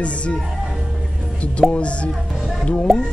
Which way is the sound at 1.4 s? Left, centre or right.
Left.